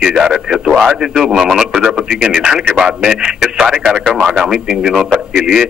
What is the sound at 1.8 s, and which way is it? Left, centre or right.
Speech, centre.